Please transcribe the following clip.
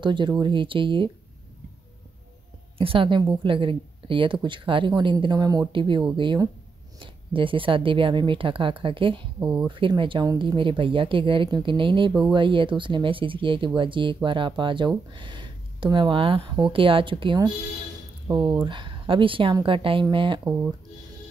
तो ज़रूर ही चाहिए। साथ में भूख लग रही है तो कुछ खा रही हूँ। और इन दिनों मैं मोटी भी हो गई हूँ, जैसे शादी ब्याह में मीठा खा खा के। और फिर मैं जाऊँगी मेरे भैया के घर, क्योंकि नई नई बहू आई है तो उसने मैसेज किया है कि बुआ जी एक बार आप आ जाओ, तो मैं वहाँ होके आ चुकी हूँ। और अभी शाम का टाइम है और।